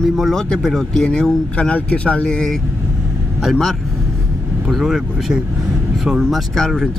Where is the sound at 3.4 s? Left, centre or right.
Centre.